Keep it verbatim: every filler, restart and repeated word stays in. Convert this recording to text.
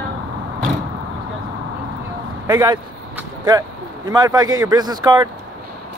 Hey guys, okay, you mind if I get your business card?